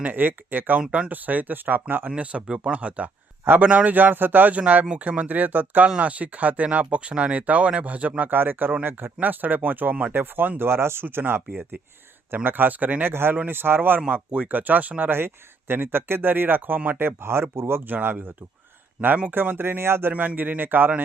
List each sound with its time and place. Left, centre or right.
0.0 s speech: right
0.8 s speech: right
1.1 s speech: right
2.0 s speech: right
3.4 s a man's voice: right
3.7 s speech: right
10.6 s speech: right
11.0 s speech: right
14.1 s speech: right
15.1 s speech: right
17.0 s speech: right
17.8 s speech: right
20.1 s speech: right